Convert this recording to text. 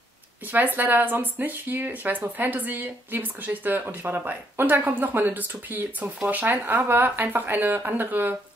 Ich weiß leider sonst nicht viel. Ich weiß nur Fantasy, Liebesgeschichte und ich war dabei. Und dann kommt nochmal eine Dystopie zum Vorschein, aber einfach eine andere